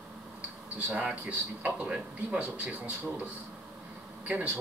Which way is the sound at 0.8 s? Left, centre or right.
Centre.